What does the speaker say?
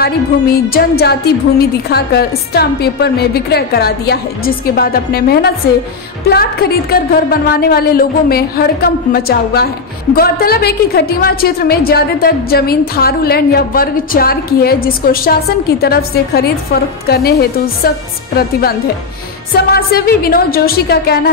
भूमि जनजाति भूमि दिखाकर stamp paper में विक्रय करा दिया है, जिसके बाद अपने मेहनत से प्लाट खरीदकर घर बनवाने वाले लोगों में हड़कंप मचा हुआ है। गौरतलब है कि खटीमा क्षेत्र में ज्यादातर जमीन थारू लैंड या वर्ग 4 की है, जिसको शासन की तरफ से खरीद फरोख्त करने हेतु सख्त प्रतिबंध है। समाजसेवी विनोद जोशी का कहना।